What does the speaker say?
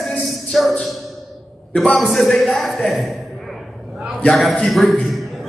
This church, the Bible says they laughed at him. Y'all got to keep reading.